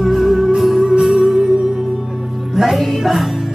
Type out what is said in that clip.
Baby.